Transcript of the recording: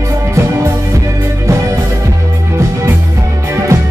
Tonton, la vie est belle.